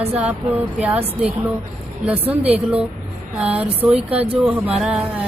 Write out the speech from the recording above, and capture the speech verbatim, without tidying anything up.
आज आप प्याज देख लो, लहसुन देख लो, रसोई का जो हमारा।